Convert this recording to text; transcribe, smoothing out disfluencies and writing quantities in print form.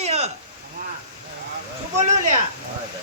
શું બોલું લ્યા?